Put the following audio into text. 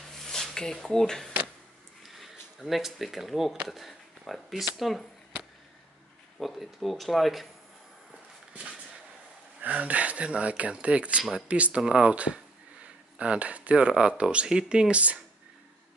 Okay, good. And next we can look at my piston, what it looks like. And then I can take this my piston out, and there are those hittings.